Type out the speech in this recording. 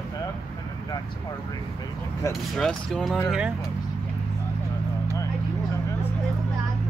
And then that's our ring. Cut and thrust going on here.